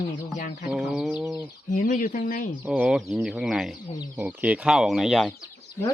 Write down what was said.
นี่ลูกยางคัด โอ้ เขาหินมาอยู่ทางใน โอ้หินอยู่ข้างใน เออ โอเคข้าวออกไหนยาย เดี๋ยว